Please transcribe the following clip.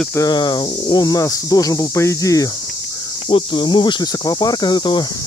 Это он нас должен был, по идее... Вот мы вышли с аквапарка этого.